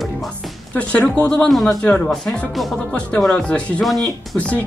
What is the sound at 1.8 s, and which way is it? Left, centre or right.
Speech, centre.